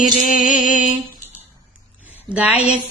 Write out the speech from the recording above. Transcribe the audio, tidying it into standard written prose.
રે. ગાય.